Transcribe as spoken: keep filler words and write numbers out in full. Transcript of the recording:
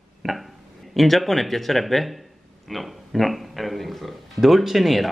No. In Giappone piacerebbe? No. No. I don't think so. Dolce nera.